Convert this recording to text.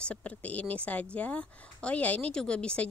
Seperti ini saja. Oh ya, ini juga bisa.